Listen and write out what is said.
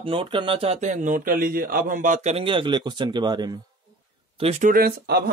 Note करना चाहते हैं नोट कर लीजिए। अब हम बात करेंगे अगले क्वेश्चन के बारे में। तो स्टूडेंट्स अब।